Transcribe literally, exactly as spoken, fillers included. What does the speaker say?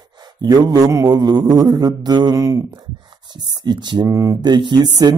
Yolum olurdun. İçimdeki seni.